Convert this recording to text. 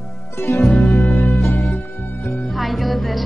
Saygılıdır.